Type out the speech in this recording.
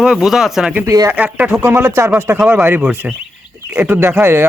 বোঝা যাচ্ছে না, কিন্তু একটা ঠোকর মারলে 4-5টা খাবার বাইরে পড়ছে। একটু দেখায়।